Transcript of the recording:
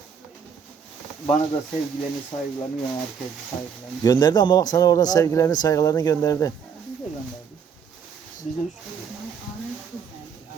Bana da sevgilerini, saygılarını, herkese saygılarını. Gönderdi ama bak sana oradan sevgilerini, saygılarını gönderdi. Biz de gönderdik. Biz de üç.